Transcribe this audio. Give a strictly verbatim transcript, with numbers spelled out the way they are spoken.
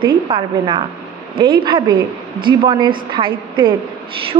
পারবে না। এইভাবে জীবনের স্থায়িত্বের।